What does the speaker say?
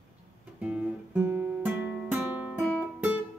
(no speech)